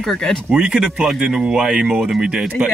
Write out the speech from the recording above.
We're good. We could have plugged in way more than we did, but